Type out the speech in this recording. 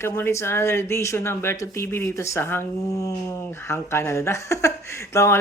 Muli sa another edition ng Berto TV dito sa Hang Canada. Ito.